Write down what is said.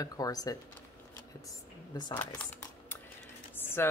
Of course, it's the size. So.